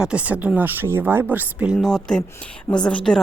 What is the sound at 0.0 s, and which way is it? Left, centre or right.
Speech, right.